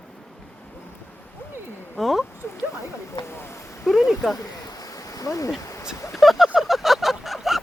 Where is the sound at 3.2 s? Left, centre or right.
Left.